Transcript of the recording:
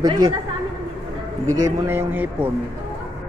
Bigay mo na yung hipon.